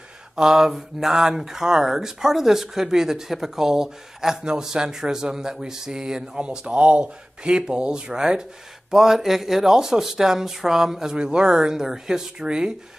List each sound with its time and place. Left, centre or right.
0.4 s speech: centre